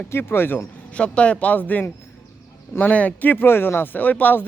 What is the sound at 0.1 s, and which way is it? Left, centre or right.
Speech, left.